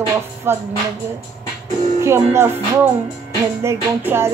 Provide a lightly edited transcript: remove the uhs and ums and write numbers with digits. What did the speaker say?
a fuck, nigga. Give 'em enough room and they gon' try.